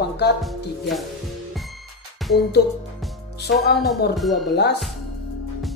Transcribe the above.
Pangkat 3. Untuk soal nomor 12,